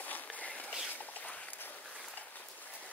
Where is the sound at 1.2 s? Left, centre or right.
Left.